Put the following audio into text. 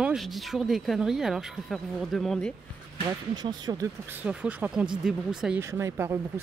Je dis toujours des conneries, alors je préfère vous redemander. Bref, une chance sur deux pour que ce soit faux. Je crois qu'on dit débroussailler chemin et pas rebroussailler.